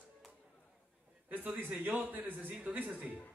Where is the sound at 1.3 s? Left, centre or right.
Right.